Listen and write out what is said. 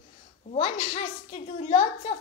One has to do lots of